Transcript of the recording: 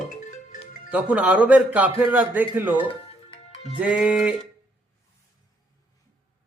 তখন আরবের কাফেররা দেখল যে।